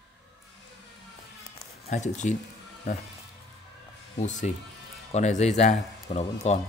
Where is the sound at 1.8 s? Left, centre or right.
Left.